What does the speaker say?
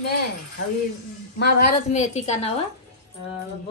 में अभी महाभारत में अथी का नाम।